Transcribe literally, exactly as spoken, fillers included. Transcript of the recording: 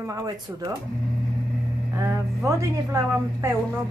Małe cudo. Wody nie wlałam pełno.